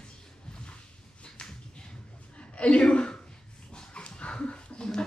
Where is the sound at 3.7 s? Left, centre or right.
Left.